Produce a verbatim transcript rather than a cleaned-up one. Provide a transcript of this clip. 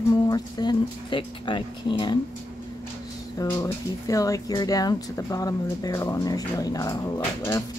More thin, thick I can. So if you feel like you're down to the bottom of the barrel and there's really not a whole lot left,